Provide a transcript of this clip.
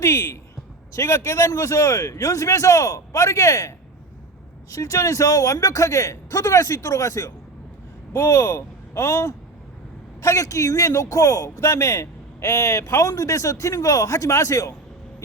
제가 깨달은 것을 연습해서 빠르게 실전에서 완벽하게 터득할 수 있도록 하세요. 뭐 타격기 위에 놓고 그 다음에 바운드 돼서 튀는 거 하지 마세요.